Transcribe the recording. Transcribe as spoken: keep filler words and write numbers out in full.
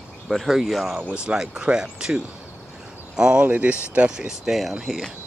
But her yard was like crap too. All of this stuff is down here.